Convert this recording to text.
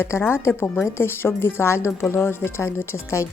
Витирати, помити, щоб візуально було, звичайно, чистенько.